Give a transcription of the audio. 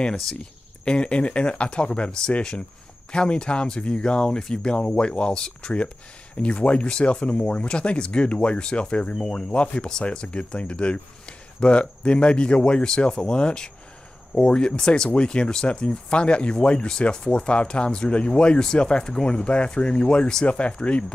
Fantasy. And I talk about obsession. How many times have you gone, if you've been on a weight loss trip and you've weighed yourself in the morning, which I think it's good to weigh yourself every morning. A lot of people say it's a good thing to do. But then maybe you go weigh yourself at lunch, or you, say it's a weekend or something, you find out you've weighed yourself 4 or 5 times during the day. You weigh yourself after going to the bathroom. You weigh yourself after eating.